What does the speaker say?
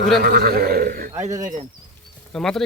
ঘুরেন তো। এই যে দেখেন। মাথাটা।